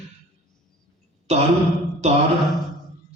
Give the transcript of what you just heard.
তার।